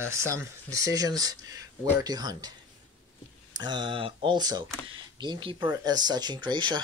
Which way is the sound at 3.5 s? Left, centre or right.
Centre.